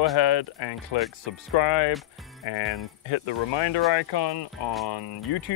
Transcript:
Go ahead and click subscribe and hit the reminder icon on YouTube.